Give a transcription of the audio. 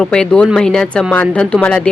रुपये 2 महिन्याचं मानधन तुम्हाला.